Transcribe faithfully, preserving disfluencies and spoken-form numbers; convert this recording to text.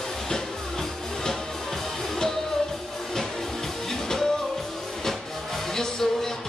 Oh, you know, you're so damn.